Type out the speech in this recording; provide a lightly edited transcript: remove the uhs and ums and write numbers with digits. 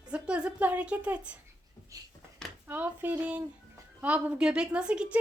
Zıpla zıpla, hareket et. Aferin. Aa, bu göbek nasıl gidecek?